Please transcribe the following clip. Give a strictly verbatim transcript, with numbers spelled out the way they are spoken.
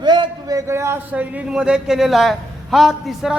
वेगवेगळ्या शैलींमध्ये केलेला आहे. हा तिसरा.